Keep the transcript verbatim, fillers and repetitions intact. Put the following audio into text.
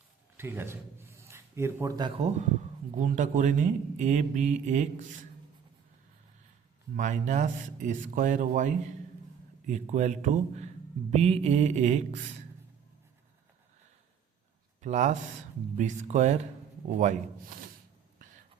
ঠিক আছে। এরপর দেখো, গুণটা করে নিই। A B X minus A square Y equal to B A X plus B square Y.